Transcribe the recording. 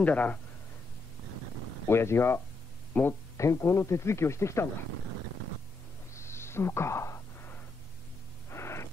んだな。親父がもう転校の手続きをしてきたんだ。そうか。